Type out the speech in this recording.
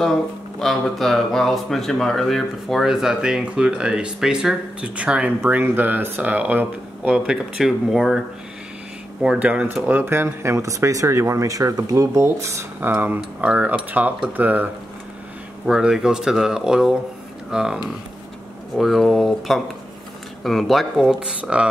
So with what I was mentioning about earlier before is that they include a spacer to try and bring the oil pickup tube more down into oil pan. And with the spacer, you want to make sure the blue bolts are up top with the where it goes to the oil pump, and then the black bolts.